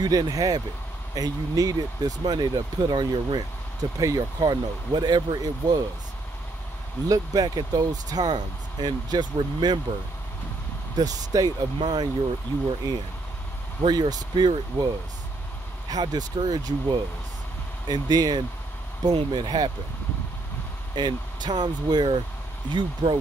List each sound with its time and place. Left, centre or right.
0.0 s speech: right
4.0 s speech: right
7.1 s speech: right
11.0 s speech: right
11.8 s speech: right
13.8 s speech: right
15.9 s speech: right
20.9 s speech: right
22.7 s speech: right